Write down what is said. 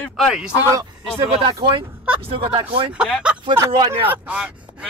Hey, you still got that coin? You still got that coin? Yeah. Flip it right now. All right.